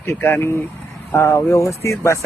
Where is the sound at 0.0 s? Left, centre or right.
Left.